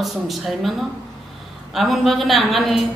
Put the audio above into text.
Chwng saimano. Aboni bagwino ang ani.